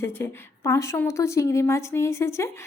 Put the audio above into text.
এসেছে, 500 মতো চিংড়ি মাছ নিয়ে এসেছে।